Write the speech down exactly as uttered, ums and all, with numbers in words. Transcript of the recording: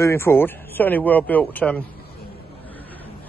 Moving forward, certainly well built um,